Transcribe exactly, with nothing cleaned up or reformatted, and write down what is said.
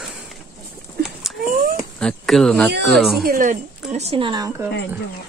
Nakal, nakal. Si Hilud, nasi nanangko.